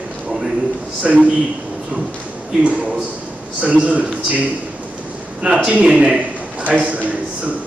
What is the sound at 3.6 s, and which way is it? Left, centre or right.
Speech, right.